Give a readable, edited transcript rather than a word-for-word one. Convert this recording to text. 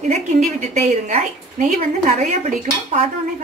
இதை கிண்டி விட்டுட்டே இருங்க. நெய் வந்து நிறைய பிடிக்கும். பார்த்தோன்னே.